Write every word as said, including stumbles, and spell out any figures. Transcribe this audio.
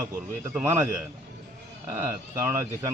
করবে, এটা তো মানা যায় না। হ্যাঁ, কেননা যেখানে।